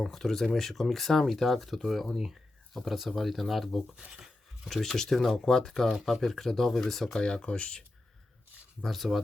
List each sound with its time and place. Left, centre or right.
0.0 s speech: centre
7.2 s speech: left
8.8 s speech: centre